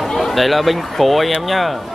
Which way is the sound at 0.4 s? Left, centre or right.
Centre.